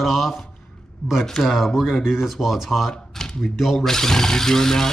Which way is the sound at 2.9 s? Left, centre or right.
Centre.